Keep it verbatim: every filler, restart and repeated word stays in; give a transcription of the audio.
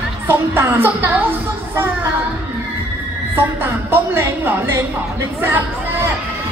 ส้มตำ ส้มตำส้มตำ ส้มตำต้มเล้งเหรอเล้งเหรอเล้งแซ่บ แซ่บ。